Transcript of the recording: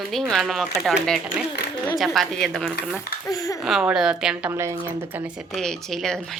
ఉంది. అన్నం ఒక్కటే వండేయటమే. చపాతీ చేద్దాం అనుకున్నా, మా వాడు తినటం లేదు, ఎందుకనేసి అయితే చేయలేదు అనమాట.